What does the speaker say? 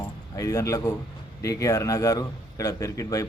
5 గంటలకు డికే అరుణ గారు ఇక్కడ పెర్కిట్.